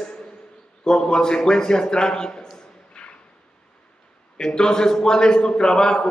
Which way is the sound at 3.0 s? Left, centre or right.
Left.